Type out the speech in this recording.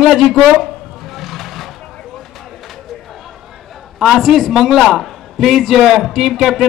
जी को, Ashish Mangla please team captain.